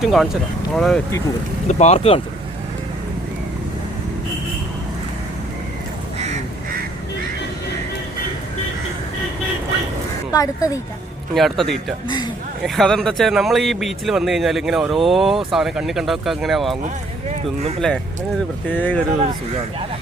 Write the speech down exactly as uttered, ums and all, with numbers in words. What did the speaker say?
കാണിച്ചു തരാം. നമ്മളെ എത്തിയിട്ടുണ്ട്. ഇത് പാർക്ക് കാണിച്ചു തരാം. അപ്പൊ അടുത്ത തീറ്റ. ഇനി അടുത്ത തീറ്റ. അതെന്താ വെച്ചാൽ നമ്മൾ ഈ ബീച്ചിൽ വന്നു കഴിഞ്ഞാൽ ഇങ്ങനെ ഓരോ സാധനം കണ്ണി കണ്ടൊക്കെ ഇങ്ങനെ വാങ്ങും, തിന്നും, അല്ലേ? അങ്ങനെ ഒരു പ്രത്യേക ഒരു ഒരു സുഖമാണ്.